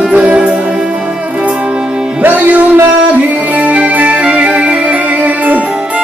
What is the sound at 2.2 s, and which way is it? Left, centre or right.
Music, right.